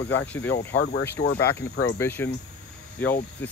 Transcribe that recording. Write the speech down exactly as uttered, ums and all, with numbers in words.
Was actually the old hardware store back in the Prohibition. The old